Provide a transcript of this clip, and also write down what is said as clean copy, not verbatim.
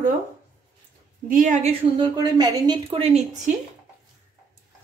দিয়ে আগে সুন্দর করে ম্যারিনেট করে নিচ্ছি।